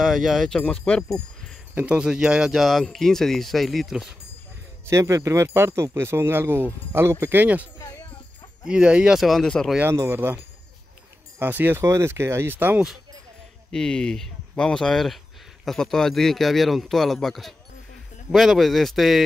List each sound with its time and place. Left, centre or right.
0.0 s speech: centre
1.8 s speech: centre
2.6 s speech: centre
4.8 s speech: right
8.6 s speech: centre
9.2 s speech: centre
9.8 s speech: right
11.8 s speech: right
13.7 s speech: centre